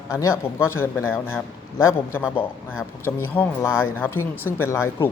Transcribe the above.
อันเนี้ยผมก็เชิญไปแล้วนะครับ และผมจะมาบอกนะครับ ผมจะมีห้องไลน์นะครับซึ่งเป็นไลน์กลุ่ม